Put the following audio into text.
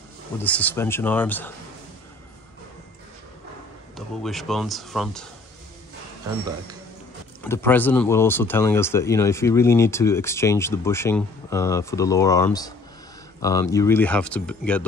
With the suspension arms, double wishbones front and back. The president was also telling us that, you know, if you really need to exchange the bushing for the lower arms, you really have to get